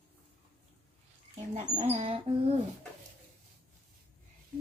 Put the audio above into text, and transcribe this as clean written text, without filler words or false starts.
Em nặng quá hả? Ừ.